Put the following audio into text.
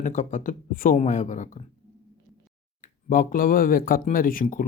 Kapatıp soğumaya bırakın. Baklava ve katmer için.